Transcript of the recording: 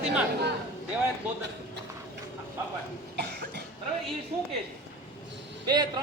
દેવાયત બોદર બાપા, બરાબર? એ શું કે છે? બે ત્રણ.